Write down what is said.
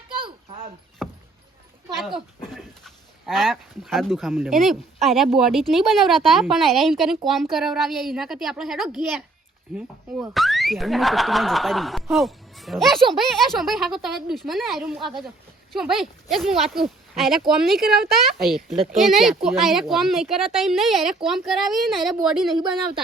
કહું. વાત કહું. આ હાથ દુખા મંડે. એને અરે બોડી જ નહીં બનાવરાતા, પણ અરે એમ કરીને કોમ કરાવરાવીએ, એના કરતી આપણો હેડો ઘેર. હમ? ઓ. કેવું નહીં, પટ્ટીમાં જતા રહીએ. હો, એ સોમભાઈ, એ સોમભાઈ, હાકો તમે દુશ્મન ને આયરો. હું આગળ જો સોમભાઈ, એક હું વાત કહું, આયરા કોમ નહીં કરાવતા. એટલે તો એ નહીં, આયરા કોમ નહીં કરાવતા એમ નહીં, આયરા કોમ કરાવી ને આયરા બોડી નહીં બનાવતા.